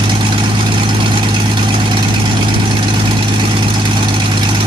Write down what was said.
(no speech)